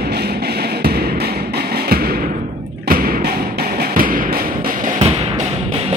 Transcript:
(no speech)